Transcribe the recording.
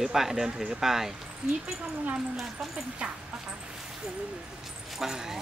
อป้ายเดินถือป้าย นี้ไปทำงานโรงแรมต้องเป็นกะปะคะ ยังไม่มี ป้าย